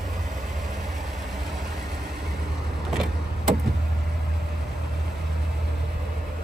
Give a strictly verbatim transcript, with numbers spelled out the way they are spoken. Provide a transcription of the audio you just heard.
(no speech)